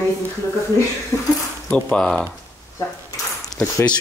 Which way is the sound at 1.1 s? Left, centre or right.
Left.